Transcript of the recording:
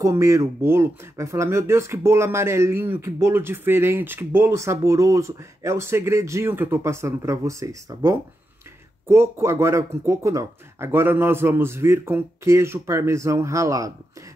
comer o bolo vai falar: meu Deus, que bolo amarelinho, que bolo diferente, que bolo saboroso. É o segredinho que eu tô passando pra vocês, tá bom? Coco, agora com coco não. Agora nós vamos vir com queijo parmesão ralado.